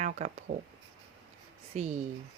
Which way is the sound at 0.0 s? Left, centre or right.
Right.